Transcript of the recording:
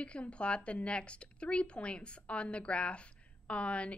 You can plot the next 3 points on the graph on